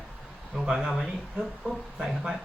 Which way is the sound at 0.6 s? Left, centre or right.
Centre.